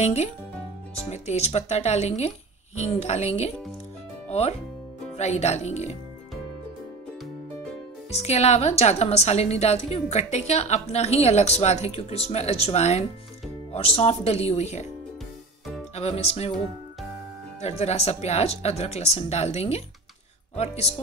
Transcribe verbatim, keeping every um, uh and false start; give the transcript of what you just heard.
लेंगे, उसमें तेज पत्ता डालेंगे, हींग डालेंगे और राई डालेंगे। इसके अलावा ज़्यादा मसाले नहीं डालते क्योंकि गट्टे का अपना ही अलग स्वाद है, क्योंकि उसमें अजवाइन और सौंफ डली हुई है। अब हम इसमें वो दरदरा सा प्याज, अदरक, लहसुन डाल देंगे और इसको।